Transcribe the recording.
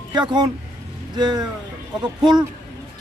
এখন যে ওকে ফুল।